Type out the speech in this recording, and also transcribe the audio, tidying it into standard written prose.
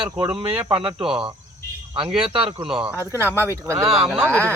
கொடுமையே பண்ணட்டும், அங்கேயே தான் இருக்கணும். அதுக்கு நான் அம்மா வீட்டுக்கு வந்துருவாங்களா?